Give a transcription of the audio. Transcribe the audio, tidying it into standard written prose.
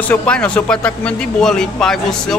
Seu pai não, seu pai tá comendo de boa ali. Pai, você.